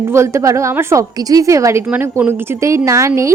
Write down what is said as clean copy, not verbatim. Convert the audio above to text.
বলতে পারো। আমার সব কিছুই ফেভারিট, মানে কোনো কিছুতেই না নেই।